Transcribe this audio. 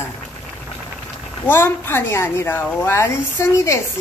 완판이 아니라 완성이 됐습니다.